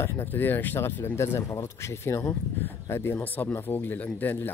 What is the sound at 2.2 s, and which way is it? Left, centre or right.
Speech, centre.